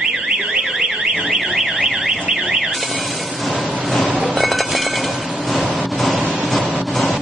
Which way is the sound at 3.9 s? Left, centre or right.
Centre.